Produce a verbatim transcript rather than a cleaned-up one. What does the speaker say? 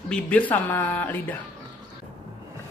Bibir sama lidah.